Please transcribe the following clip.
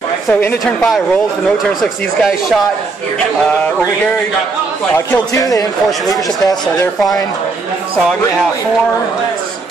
So into turn 5, rolls for no turn 6. These guys shot over here, killed 2. They didn't force the leadership test, so they're fine. So I'm going to have 4.